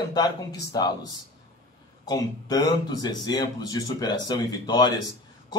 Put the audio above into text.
Tentar conquistá-los. Com tantos exemplos de superação e vitórias,